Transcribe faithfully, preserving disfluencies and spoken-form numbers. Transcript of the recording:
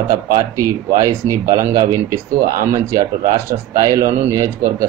Party వాయిస్ని బలంగా వినిపిస్తూ ఆమంచి అటు రాష్ట్ర స్థాయిలోనూ నియోజకవర్గ.